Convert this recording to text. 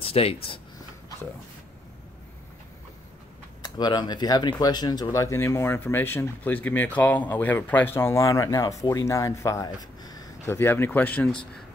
States. So, but if you have any questions or would like any more information, please give me a call. We have it priced online right now at $49,500. So if you have any questions,